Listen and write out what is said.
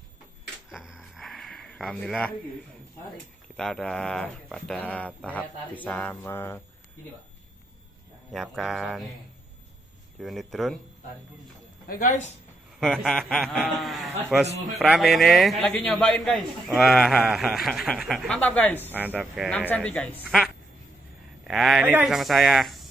Alhamdulillah kita ada pada tahap bisa menyiapkan unit drone. Hai guys. Bos Pram ini lagi nyobain guys. Wah. Mantap guys. Mantap guys. 6 cm guys. Ya, ini bersama saya.